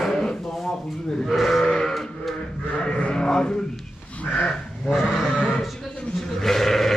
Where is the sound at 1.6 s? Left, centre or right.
Centre.